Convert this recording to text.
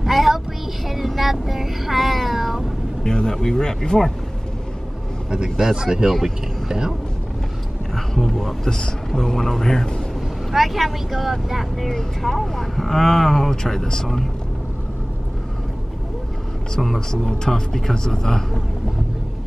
I hope we hit another hill. Yeah, that we were at before. I think that's the hill we came down. Yeah, we'll go up this little one over here. Why can't we go up that very tall one? We'll try this one. This one looks a little tough because of the